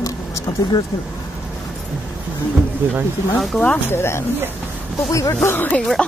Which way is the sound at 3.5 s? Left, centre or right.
Centre.